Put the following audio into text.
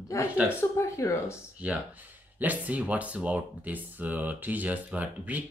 Yeah, I think superheroes. Yeah. Let's see what's about this teasers, but we